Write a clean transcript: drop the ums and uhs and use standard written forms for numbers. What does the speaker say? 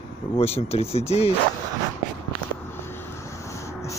8:39.